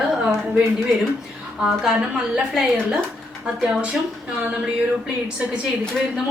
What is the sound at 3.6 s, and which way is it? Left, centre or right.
Speech, centre.